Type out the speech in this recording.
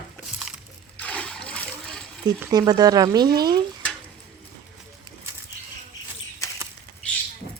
તીર્થને બધો રમી હી.